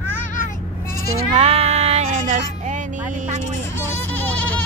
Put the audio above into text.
Say hi, and that's Annie.